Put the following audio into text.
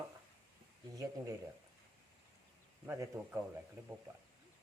สิเฮ็ดจังได๋ล่ะมาแต่ตัวเก่าหลายก็เลยบ่ปาก